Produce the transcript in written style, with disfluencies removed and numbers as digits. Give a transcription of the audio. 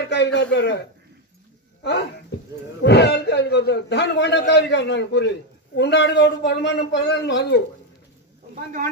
ಕಾಯಿಗಾತಾರೆ, ಕುರಿ ಹಾಲು ಕಾಯಿಗಾತಾರೆ, ಧಾನ್ ಗೊಂಡ ಕಾಯಿಗಾರ ನಾನು ಕುರಿ ಉಂಡಾಡ್ಗೌಡು ಪರಮಾನ ಪರಮಾನ ಅದು.